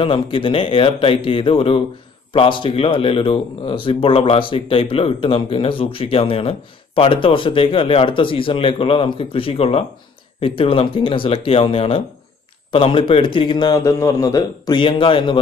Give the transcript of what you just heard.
നമുക്കിതിനെ air tight ചെയ്ത് ഒരു പ്ലാസ്റ്റിക്കിലോ അല്ലെങ്കിൽ ഒരു സിബുള്ള പ്ലാസ്റ്റിക് ടൈപ്പിലോ ഇട്ട് നമുക്കിതിനെ സൂക്ഷിക്കാവുന്നതാണ്. അപ്പോൾ അടുത്ത വർഷത്തേക്ക് അല്ലെങ്കിൽ അടുത്ത സീസണിലേക്കുള്ള നമുക്ക് കൃഷിക്കുള്ള വിത്തുകൾ നമുക്കിങ്ങനെ സെലക്ട് ചെയ്യാവുന്നതാണ്. അപ്പോൾ നമ്മളിപ്പോൾ എടുത്തിരിക്കുന്നതെന്ന് പറയുന്നത് പ്രിയങ്ക എന്ന്.